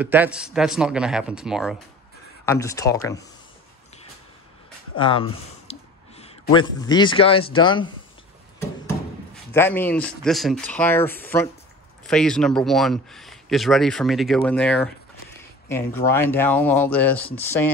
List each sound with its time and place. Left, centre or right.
0.0 s speech: centre
2.4 s speech: centre
4.9 s speech: centre
9.5 s speech: centre